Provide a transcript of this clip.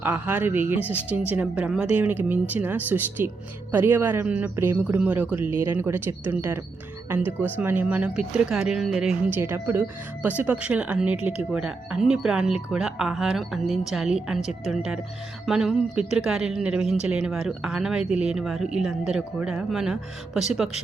ఆహారం వేయి సృష్టించిన బ్రహ్మదేవునికి మించిన సృష్టి, పర్యావరణ ప్రేమికుడు మరొకరు లేరని కూడా చెప్తుంటారు. అందుకోసమని మనం పితృకార్యాలను నిర్వహించేటప్పుడు పశుపక్షులు అన్నిటికీ కూడా, అన్ని ప్రాణులకి కూడా ఆహారం అందించాలి అని చెప్తుంటారు. మనం పితృకార్యాలు నిర్వహించలేని వారు, ఆనవాయితీ లేని వారు, వీళ్ళందరూ కూడా మన పశుపక్ష.